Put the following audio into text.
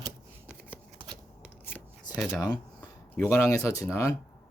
3장. 요가랑에서 지난.